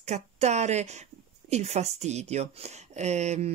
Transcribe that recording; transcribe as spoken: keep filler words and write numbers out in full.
Scattare il fastidio. Ehm,